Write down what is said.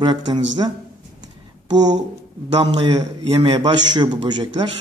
Bıraktığınızda bu damlayı yemeye başlıyor bu böcekler.